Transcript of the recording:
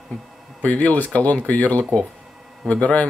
Появилась колонка ярлыков. Выбираем.